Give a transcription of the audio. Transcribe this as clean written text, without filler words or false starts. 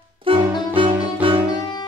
(no speech)